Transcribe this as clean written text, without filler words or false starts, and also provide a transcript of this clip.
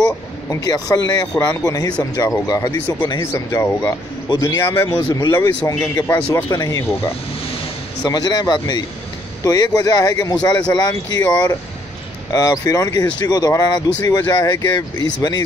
उनकी अक़ल ने कुरान को नहीं समझा होगा, हदीसों को नहीं समझा होगा, वो दुनिया में मुलव्विस होंगे, उनके पास वक्त नहीं होगा। समझ रहे हैं बात मेरी? तो एक वजह है कि मूसा अलैहिस्सलाम की और फ़िरौन की हिस्ट्री को दोहराना। दूसरी वजह है कि इस बनी।